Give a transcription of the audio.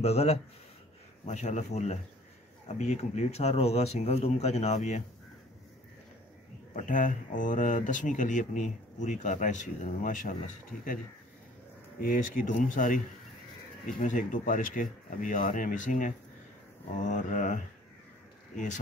बगल है माशाल्लाह फुल है। अभी ये कंप्लीट सार होगा, सिंगल दुम का जनाब ये पट्ठा है और 10वीं कली अपनी पूरी कर रहा है इस सीज़न में माशाल्लाह से, ठीक है जी। ये इसकी दुम सारी, इसमें से एक दो पर इसके अभी आ रहे हैं, मिसिंग है। और ये।